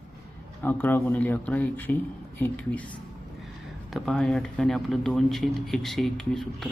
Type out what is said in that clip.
11 गुणिले 11 121. तर पहा, या ठिकाणी आपलं 2 छेद 121 उत्तर.